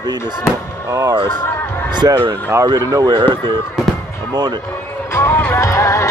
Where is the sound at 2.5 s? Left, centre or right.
Right.